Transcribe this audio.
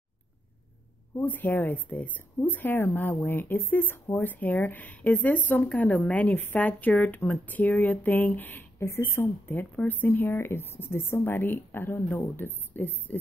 Whose hair is this? Whose hair am I wearing? Is this horse hair? Is this some kind of manufactured material thing? Is this some dead person hair? Is this somebody? I don't know. This is.